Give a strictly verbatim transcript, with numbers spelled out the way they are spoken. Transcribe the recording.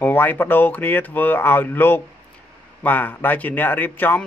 វាយបដូរគ្នាធ្វើឲ្យលោកបាទដែលជាអ្នករៀបចំ។